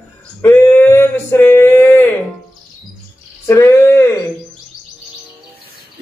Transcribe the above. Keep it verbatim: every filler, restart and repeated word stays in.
Bing Sri. Sri.